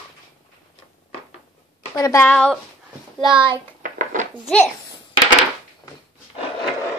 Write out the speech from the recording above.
What about like this?